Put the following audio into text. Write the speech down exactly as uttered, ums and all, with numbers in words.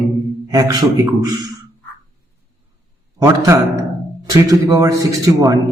একশো একুশ, অর্থাৎ three to the power sixty one.